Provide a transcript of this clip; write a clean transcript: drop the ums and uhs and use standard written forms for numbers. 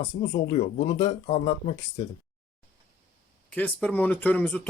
Şansımız oluyor. Bunu da anlatmak istedim. Casper monitörümüzü.